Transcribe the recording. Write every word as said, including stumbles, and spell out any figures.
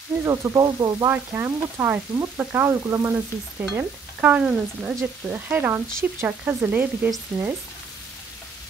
Semizotu bol bol varken bu tarifi mutlaka uygulamanızı isterim. Karnınızın acıktığı her an şipşak hazırlayabilirsiniz.